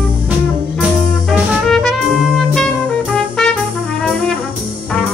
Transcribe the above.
(no speech)